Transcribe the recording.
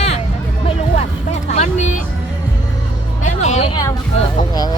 ไม่รู้อ่ะแม่ใส่ มันมีแม่บอก XL XL.